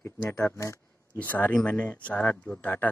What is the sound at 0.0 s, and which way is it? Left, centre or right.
Speech, left.